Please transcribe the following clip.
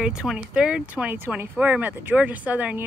23rd, 2024, I'm at the Georgia Southern